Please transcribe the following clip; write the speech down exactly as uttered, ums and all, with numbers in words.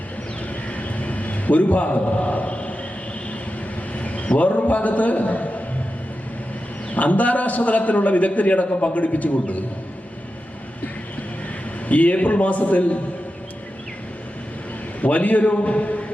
ഒരു ഭാഗം. വേറൊരു ഭാഗത്ത് അന്താരാഷ്ട്ര തലത്തിലുള്ള വിദഗ്ധരെയടക്കം പങ്കെടുപ്പിച്ചുകൊണ്ട് ഈ ഏപ്രിൽ മാസത്തിൽ വലിയൊരു.